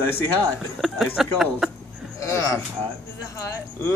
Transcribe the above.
Icy hot. Icy cold. Icy hot. Is it hot?